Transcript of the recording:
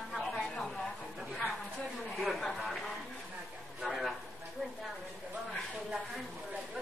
ทางแฟนของน้องค่ะมาช่วยดู เพื่อนทหาร นะแม่นะ เพื่อนเจ้าแต่ว่าคนละขั้นคนละยศ